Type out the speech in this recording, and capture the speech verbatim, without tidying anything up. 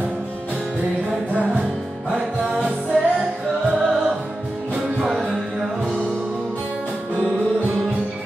Để hai ta, hai ta sẽ không bước qua đời nhau. Ừ.